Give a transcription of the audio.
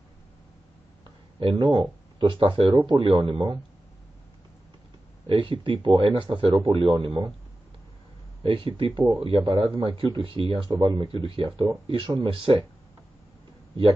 Ενώ το σταθερό πολυώνυμο έχει τύπο, ένα σταθερό πολυώνυμο έχει τύπο, για παράδειγμα, Q του Χ, ας το βάλουμε Q του Χ αυτό, ίσον με C. Για